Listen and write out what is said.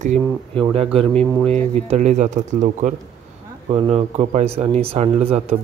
Cream एवढ्या गरमीमुळे वितळले जातात लवकर, पण कप आईस आणि सांडलं जातं.